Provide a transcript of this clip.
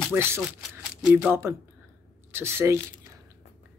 Whistle, me robin, to see.